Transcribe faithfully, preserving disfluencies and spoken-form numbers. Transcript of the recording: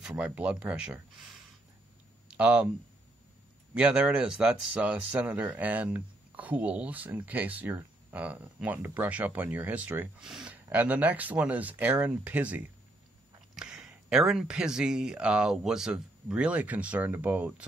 For my blood pressure. Um, yeah, there it is. That's uh, Senator Ann Cools, in case you're uh, wanting to brush up on your history. And the next one is Erin Pizzey. Erin Pizzey uh, was a really concerned about